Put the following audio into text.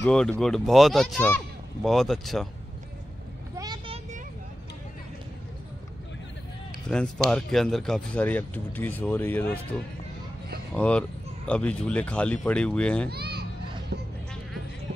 Good good, बहुत अच्छा बहुत अच्छा। फ्रेंड्स पार्क के अंदर काफ़ी सारी एक्टिविटीज़ हो रही है दोस्तों, और अभी झूले खाली पड़े हुए हैं।